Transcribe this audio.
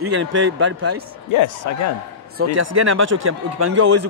You can pay bride price? Yes, I can. So kiasi gani ambacho ukipangiwa huwezi?